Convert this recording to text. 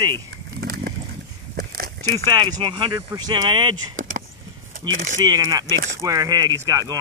See, Toofag is 100% edge. You can see it in that big square head he's got going